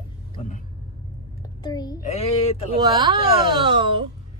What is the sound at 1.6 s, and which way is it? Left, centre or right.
A child's voice, centre.